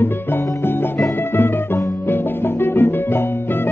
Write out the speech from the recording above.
(no speech)